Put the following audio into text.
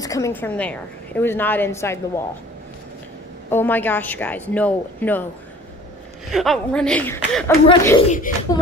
It's coming from there. It was not inside the wall. Oh my gosh, guys. No, no. I'm running. I'm running. Oh.